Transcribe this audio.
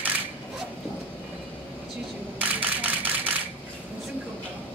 1時53分。50分かな。